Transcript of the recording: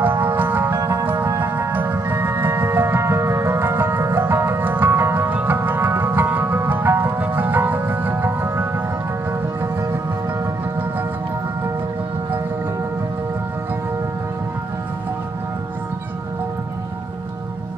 (no speech)